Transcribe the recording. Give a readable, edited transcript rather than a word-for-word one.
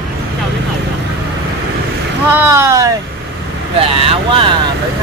Thôi lạ quá à.